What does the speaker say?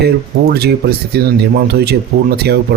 પૂર જેવી પરિસ્થિતિનું નિર્માણ થયું છે. પૂર નથી આવ્યું.